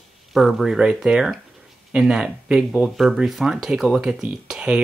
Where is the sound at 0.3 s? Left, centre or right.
Centre.